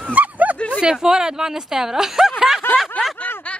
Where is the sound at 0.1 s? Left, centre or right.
Right.